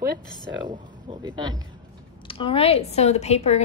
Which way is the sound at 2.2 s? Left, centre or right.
Centre.